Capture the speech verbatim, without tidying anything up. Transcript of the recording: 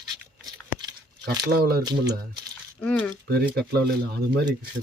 கட்லாவில் இருக்குமில்ல, ம். பெரிய கட்லாவில் இல்லை, அது மாதிரி இருக்குது.